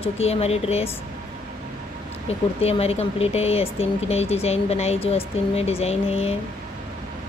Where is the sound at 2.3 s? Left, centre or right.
Left.